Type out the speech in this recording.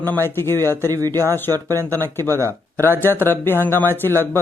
माहिती घेऊया, तरी व्हिडिओ हा शेवटपर्यंत नक्की बघा. राज्यात रब्बी हंगामाची लगभग.